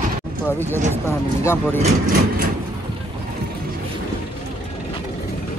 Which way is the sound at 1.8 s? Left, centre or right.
Right.